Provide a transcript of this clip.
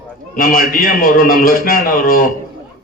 ನಮ್ಮ DM ಅವರು, ನಮ್ಮ ಲಕ್ಷ್ಮಣ ಅವರು.